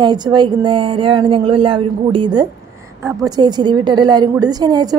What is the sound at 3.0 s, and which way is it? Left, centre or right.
A woman's voice, centre.